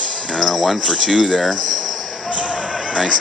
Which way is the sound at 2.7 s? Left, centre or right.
Centre.